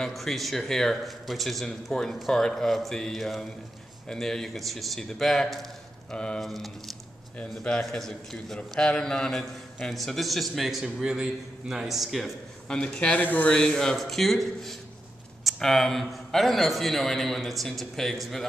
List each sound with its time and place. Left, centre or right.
0.0 s speech: centre
6.1 s speech: centre
6.4 s speech: centre
7.3 s speech: centre
12.6 s speech: centre
13.2 s speech: left
13.5 s speech: centre